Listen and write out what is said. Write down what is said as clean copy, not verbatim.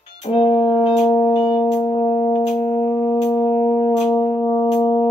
(no speech)